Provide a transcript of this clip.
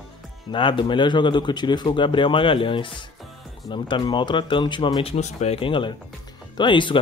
Nada, o melhor jogador que eu tirei foi o Gabriel Magalhães. O Konami tá me maltratando ultimamente nos packs, hein, galera? Então é isso, galera.